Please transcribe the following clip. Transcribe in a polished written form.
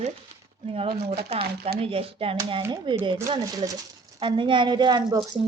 നിങ്ങളൊന്നുകൂടെ കാണിക്കാമെന്ന് വിചാരിച്ചിട്ടാണ് ഞാൻ വീഡിയോയിൽ വന്നിട്ടുള്ളത്. അന്ന് ഞാനൊരു അൺബോക്സിങ്.